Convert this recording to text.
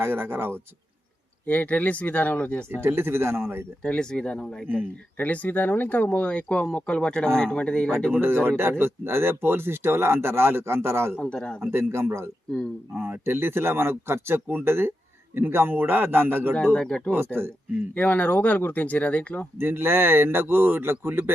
50 దాకా రావచ్చు. ఏ ట్రెల్లిస్ విధానంలో చేస్తారు? టెల్లిస్ విధానంలో అయితే. ట్రెల్లిస్ విధానంలో అయితే. ట్రెల్లిస్ విధానంలో ఇంకా ఎక్కువ మొక్కలు పట్టడం అనేటువంటిది ఇలాంటివి కూడా ఉంటుంది కాబట్టి అట్లా వస్తుంది. అదే పోల్ సిస్టంలో అంత రాదు, అంత రాదు, అంత రాదు, అంత ఇన్కమ్ రాదు. టెల్లిస్లో మనకు ఖర్చు ఎక్కువ ఉంటుంది, ఇన్కమ్ కూడా దాని తగ్గట్టు వస్తుంది. ఏమన్నా రోగాలు గుర్తించారా దీంట్లో? దీంట్లో ఎండకు ఇట్లా కుళ్ళిపోయి.